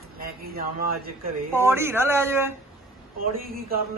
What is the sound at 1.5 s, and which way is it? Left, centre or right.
Speech, centre.